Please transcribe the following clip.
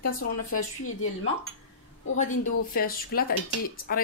كاسرونه فيها شوية ديال الماء وغادي ندوب فيها الشوكولاط. عندي.